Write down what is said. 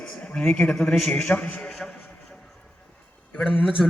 ഉള്ളിലേക്ക് എടുത്തതിന് ശേഷം ഇവിടെ നിന്ന്.